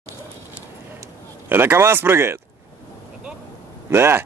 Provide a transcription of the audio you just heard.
Это КамАЗ прыгает? Да.